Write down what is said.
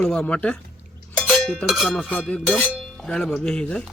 માટે એ તડકાનો સ્વાદ એકદમ દાળમાં બેસી જાય.